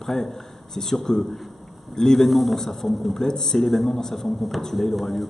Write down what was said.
Après, c'est sûr que l'événement dans sa forme complète, c'est l'événement dans sa forme complète. Celui-là, il aura lieu.